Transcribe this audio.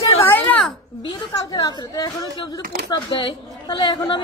ভাইরা বিয়ে তো কালকে রাত্রে, তো এখনো কেউ যদি প্রস্তাব দেয় তাহলে এখন আমি।